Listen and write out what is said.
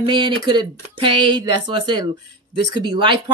Man, it could have paid. That's what I said. This could be life.